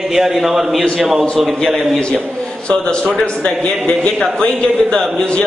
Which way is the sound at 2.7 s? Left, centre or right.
Left.